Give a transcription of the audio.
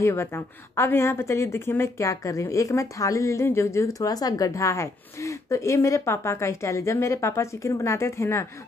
ही बताऊँ। अब यहाँ पर चलिए देखिए मैं क्या कर रही हूँ। एक मैं थाली ले ली हूँ जो थोड़ा सा गड्ढा है। तो ये मेरे पापा का स्टाइल है। जब मेरे पापा चिकन बनाते थे ना।